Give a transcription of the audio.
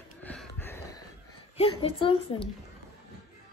Ja, jetzt sonst.